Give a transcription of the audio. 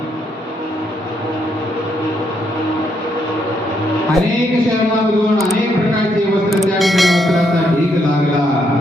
अनेक शहरामधून अनेक प्रकारचे वस्त्र त्या ठिकाणी वस्त्राचा ढीग लागला.